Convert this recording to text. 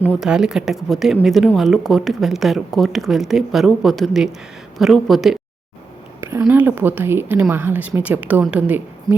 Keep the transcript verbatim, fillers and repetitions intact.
నువ్వు తాళి కట్టకపోతే మిథున వాళ్ళు కోర్టుకు వెళ్తారు, కోర్టుకు వెళ్తే పరువు పోతుంది, పరువు పోతే ప్రాణాలు పోతాయి అని మహాలక్ష్మి చెప్తూ ఉంటుంది. మీ.